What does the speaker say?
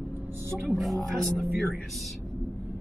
So Fast and the Furious.